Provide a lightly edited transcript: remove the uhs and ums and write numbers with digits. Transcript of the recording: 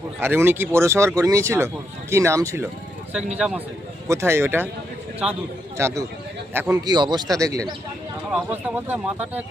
আর উনি কি পৌরসভার কর্মী ছিল? কি নাম ছিল? শেখ নিজাম হোসেন। কোথায় ওটা? চাঁদুর। চাঁদুর। এখন কি অবস্থা দেখলেন? এখন অবস্থা বলতে মাথাটা।